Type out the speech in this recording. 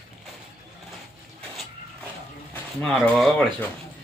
મારો વળશો.